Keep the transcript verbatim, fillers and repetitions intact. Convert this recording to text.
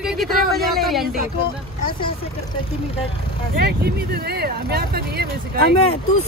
कितने मजे ले रही आंटी? ऐसे ऐसे करते हैं, किमी देख। ए किमी दे दे, हमें आता नहीं है, हमें सिखाएगी। हमें तू।